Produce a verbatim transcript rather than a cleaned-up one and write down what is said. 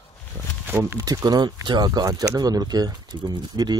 자, 어, 밑에 거는 제가 아까 안 자른 건 이렇게 지금 미리.